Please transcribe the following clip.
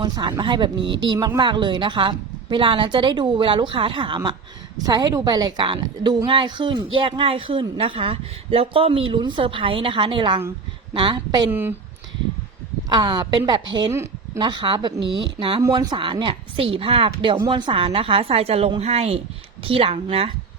วลสารมาให้แบบนี้ดีมากๆเลยนะคะ เวลานั้นจะได้ดูเวลาลูกค้าถามอ่ะใช้ให้ดูใบรายการดูง่ายขึ้น แยกง่ายขึ้นนะคะ แล้วก็มีลุ้นเซอร์ไพรส์นะคะ ในลังนะเป็นแบบ paint นะคะ แบบนี้นะมวลสารเนี่ยสี่ภาค เดี๋ยวมวลสารนะคะทรายจะลงให้ทีหลังนะ